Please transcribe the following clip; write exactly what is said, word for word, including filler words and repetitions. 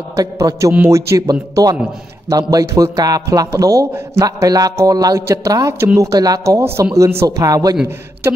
កិច្ចប្រជុំមួយជាបន្ទាន់ ដើម្បីធ្វើការផ្លាស់ប្ដូរដាក់កីឡាករឡៅចិត្រាជំនួសកីឡាករសំអឿនសុផាវិញ។